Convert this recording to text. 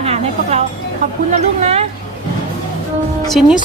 หารให้พวกเราขอบคุณนะลูกนะ ชิ้นนี้